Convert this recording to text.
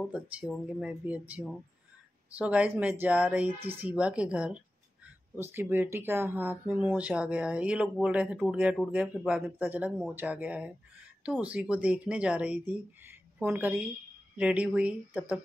बहुत अच्छे होंगे, मैं भी अच्छी हूँ। सो गाइस, मैं जा रही थी शिवा के घर, उसकी बेटी का हाथ में मोच आ गया है। ये लोग बोल रहे थे टूट गया टूट गया, फिर बाद में पता चला मोच आ गया है, तो उसी को देखने जा रही थी। फ़ोन करी, रेडी हुई, तब तक।